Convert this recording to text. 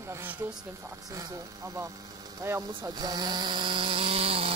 Stoßdämpferachse und so. Aber naja, muss halt sein, ne?